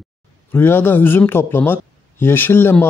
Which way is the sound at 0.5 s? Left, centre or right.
Left.